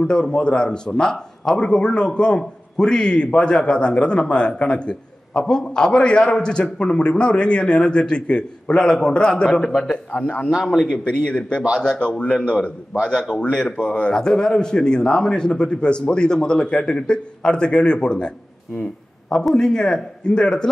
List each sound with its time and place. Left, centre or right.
0.0 s a man's voice: centre
5.3 s a man's voice: centre
13.1 s a man's voice: centre
13.4 s a man's voice: left
19.5 s a man's voice: centre